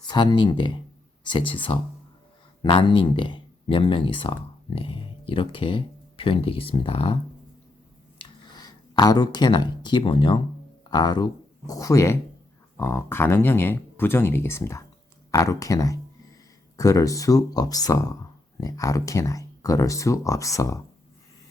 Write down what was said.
3人で 셋이서, 何人で 몇 명이서. 네, 이렇게 표현이 되겠습니다. 歩けない 기본형 歩く의 가능형의 부정이 되겠습니다. 歩けない 걸을 수 없어. 네, 歩けない 걸을 수 없어.